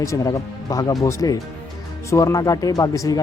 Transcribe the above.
Chandrabhaga Bhosale, Suvarna Gate, Bhagyashree.